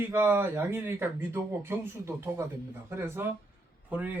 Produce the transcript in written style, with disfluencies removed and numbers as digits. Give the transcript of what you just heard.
미가 양이니까 미도고 경수도 도가 됩니다. 그래서 본인이.